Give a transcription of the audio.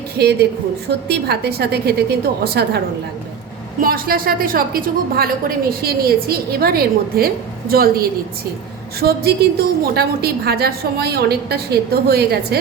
খেয়ে দেখুন, সত্যি ভাতের সাথে খেতে কিন্তু অসাধারণ লাগবে। মশলার সাথে সব কিছু খুব ভালো করে মিশিয়ে নিয়েছি। এবার এর মধ্যে জল দিয়ে দিচ্ছি। সবজি কিন্তু মোটামুটি ভাজার সময় অনেকটা সেদ্ধ হয়ে গেছে।